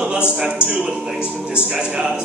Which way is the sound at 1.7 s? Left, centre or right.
Centre.